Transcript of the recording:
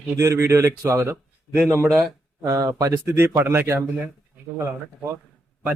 പുതിയൊരു വീഡിയോയിലേക്ക് സ്വാഗതം. ഇത് നമ്മുടെ പരിസ്ഥിതി പഠന ക്യാമ്പിലെ അംഗങ്ങളാണ്. അപ്പോൾ.